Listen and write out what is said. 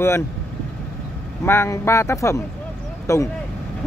Vườn mang 3 tác phẩm tùng.